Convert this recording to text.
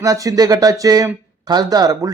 एकनाथ शिंदे गटाचे खासदार.